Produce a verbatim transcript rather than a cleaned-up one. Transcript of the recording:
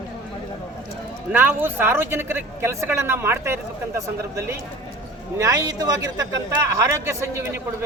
ನಾವು ಸಾರ್ವಜನಿಕರ ಕೆಲಸಗಳನ್ನು ಮಾಡ್ತಾ ಇರತಕ್ಕಂಥ ಸಂದರ್ಭದಲ್ಲಿ ನ್ಯಾಯಯುತವಾಗಿರ್ತಕ್ಕಂಥ ಆರೋಗ್ಯ ಸಂಜೀವಿನಿ ಕೊಡಬೇಕು.